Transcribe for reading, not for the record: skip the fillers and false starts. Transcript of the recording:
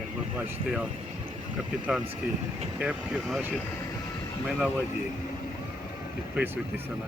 Як ви бачите, я в капітанській кепці, значить, ми на воді. Підписуйтеся на